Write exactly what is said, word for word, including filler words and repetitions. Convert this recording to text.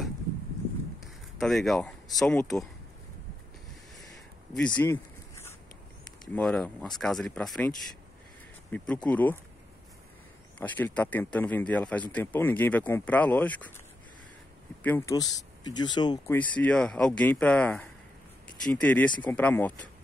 Tá legal, só o motor. O vizinho, que mora umas casas ali pra frente, me procurou. Acho que ele tá tentando vender ela faz um tempão, ninguém vai comprar, lógico. E perguntou, pediu se eu conhecia alguém pra, que tinha interesse em comprar moto.